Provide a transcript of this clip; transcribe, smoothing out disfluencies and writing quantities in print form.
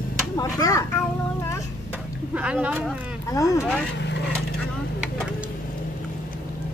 Nó mọt chưa? Ăn luôn nè. Ăn luôn. Ăn luôn.